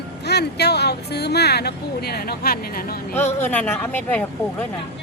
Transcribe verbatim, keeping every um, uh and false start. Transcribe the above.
พันธุ์เจ้าเอาซื้อมาเนาะปูเนี่ยนะเนาะพันธุ์เนี่ยนะเนาะนี่ เออเออนั่นนะเอาเม็ดไว้ปลูกเลยนะ